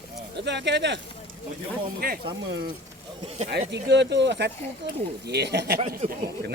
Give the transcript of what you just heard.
Betul, okey, betul. Okey. Sama. Ada tiga tu, satu ke dua? Yeah.